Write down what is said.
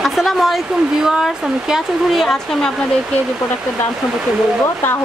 আসসালামু আলাইকুম ভিউয়ার্স, আমি কেয়া চৌধুরী। আজকে আমি আপনাদেরকে যে প্রোডাক্টের দাম সম্পর্কে বলবো তা